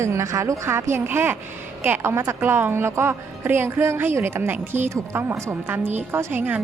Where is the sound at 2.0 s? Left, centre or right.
Right.